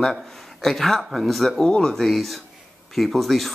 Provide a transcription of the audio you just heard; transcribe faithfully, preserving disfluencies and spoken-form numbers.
Now, it happens that all of these pupils, these